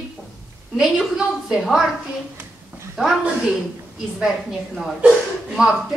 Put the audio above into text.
Не нюхнув цигарки. Там один із верхніх нор мав.